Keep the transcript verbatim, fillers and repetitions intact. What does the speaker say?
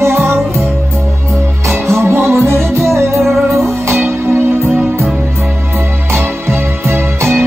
Out. A woman and a girl.